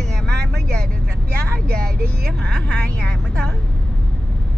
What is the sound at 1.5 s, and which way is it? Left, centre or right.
Vehicle, left.